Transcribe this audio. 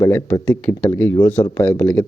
ಬೆಲೆ ಪ್ರತಿ ಕ್ವಿಂಟಲ್ಗೆ 7,000 ರೂಪಾಯಿ ಬೆಲೆಗೆ.